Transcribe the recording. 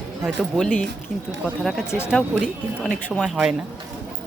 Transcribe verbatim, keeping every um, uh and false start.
হয়তো বলি, কিন্তু কথা রাখার চেষ্টাও করি, কিন্তু অনেক সময় হয় না।